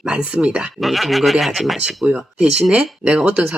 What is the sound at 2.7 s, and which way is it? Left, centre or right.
Speech, right.